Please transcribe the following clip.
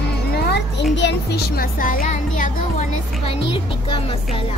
North Indian fish masala and the other one is paneer tikka masala.